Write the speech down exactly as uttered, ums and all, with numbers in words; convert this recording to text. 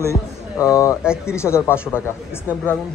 একত্রিশ হাজার পাঁচশো টাকা। স্ন্যাপড্রাগন।